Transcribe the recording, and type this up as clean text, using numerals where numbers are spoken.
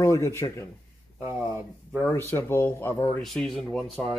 Really good chicken. Very simple. I've already seasoned one side.